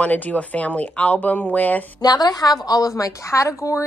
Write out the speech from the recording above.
Want to do a family album with. Now that I have all of my categories,